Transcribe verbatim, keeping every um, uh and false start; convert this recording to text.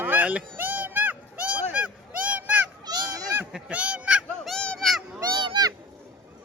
ಅಲ್ಲಿ.